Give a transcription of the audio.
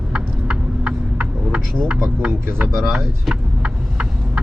Вручну пакунки забирають.